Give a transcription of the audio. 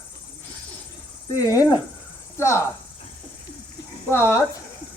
3, 4, 5।